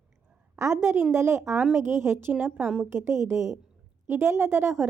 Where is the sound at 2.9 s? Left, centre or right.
Right.